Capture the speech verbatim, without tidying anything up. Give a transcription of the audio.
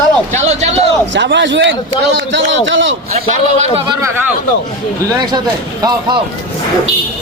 চালো চালো। শাবাশ ওয়েন। চালো চালো চালো। আরে পারবা পারবা পারবা, খাও। দুজন একসাথে খাও খাও।